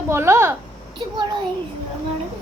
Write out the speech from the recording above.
বলো। কি বড়।